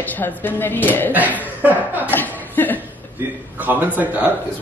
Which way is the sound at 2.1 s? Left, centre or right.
Left.